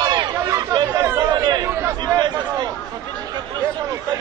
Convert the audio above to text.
Difesa sale! Difesa!